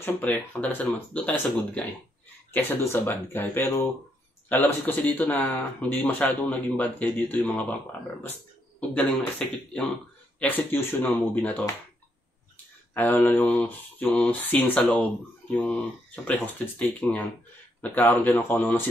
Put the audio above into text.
Siyempre, kadalasan naman, doon tayo sa good guy kaysa doon sa bad guy. Pero, lalabasin ko kasi dito na hindi masyadong naging bad guy dito yung mga bank robber. Basta, ang galing ng yung execution ng movie na to. Ayaw na yung scene sa loob, yung, siyempre, hostage taking yan. Nagkaroon dyan ng kung ano.